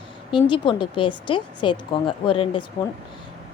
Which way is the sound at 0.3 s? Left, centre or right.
Centre.